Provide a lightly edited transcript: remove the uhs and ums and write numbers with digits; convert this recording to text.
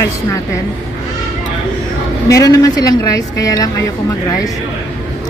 Rice natin. Meron naman silang rice, kaya lang ayoko mag-rice.